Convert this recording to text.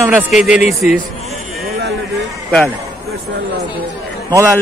Nömrəsi qeyd eləyirsiniz? 051 Bəli. 556. 050.